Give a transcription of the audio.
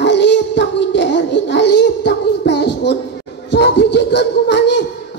Alif tanwin DR in alif tanwin PS un. Sok hijikeun ku maneh.